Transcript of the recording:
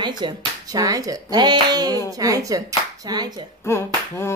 Change it, change it, hey, change it, change it.